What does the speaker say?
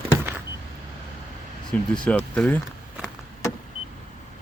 73.